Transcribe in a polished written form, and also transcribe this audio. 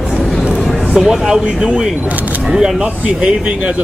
So what are we doing? We are not behaving as a